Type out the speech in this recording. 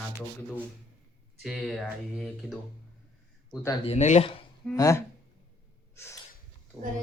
તો કીધું જે આવી એ કીધું ઉતાર દઈએ નહીં લે. હા, તો.